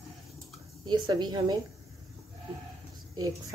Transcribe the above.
ये सभी हमें एक।